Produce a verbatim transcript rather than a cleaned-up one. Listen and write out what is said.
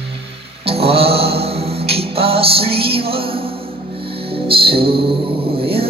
Toi qui passes libre, souviens.